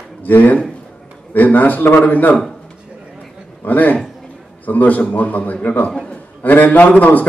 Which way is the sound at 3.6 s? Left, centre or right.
Left.